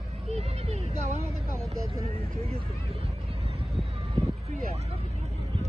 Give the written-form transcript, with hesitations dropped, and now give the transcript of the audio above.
আমার মতো কামড় দেওয়ার জন্য নিচে হয়ে গেছে।